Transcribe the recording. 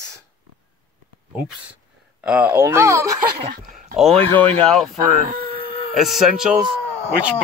Oops. Only going out for essentials, which